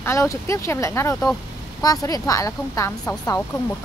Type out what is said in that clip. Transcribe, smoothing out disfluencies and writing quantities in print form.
Alo trực tiếp cho em Lợi Ngát ô tô qua số điện thoại là 0866010.